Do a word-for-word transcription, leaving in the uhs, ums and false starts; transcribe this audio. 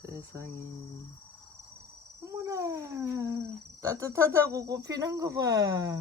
세상에. 어머나, 따뜻하다고 꽃피는 거 봐.